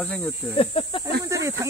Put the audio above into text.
잘생겼대. 할머니들이.